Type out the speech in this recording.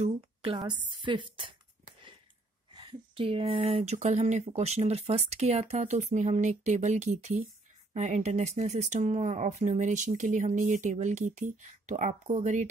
To class fifth. जो कल हमने question number first किया था तो उसमें हमने एक टेबल की थी international system of numeration के लिए हमने ये टेबल की थी। तो आपको अगर ये